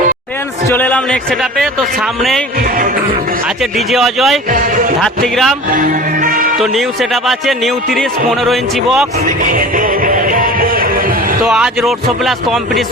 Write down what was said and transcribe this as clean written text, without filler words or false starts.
Friends, চলে এলাম next সেটআপে। তো সামনেই আছে ডিজে অজয়, ধাত্রীগ্রাম। তো নিউ সেটআপ আছে, new 30, 15 ইঞ্চি বক্স। তো আজ road show plus competition.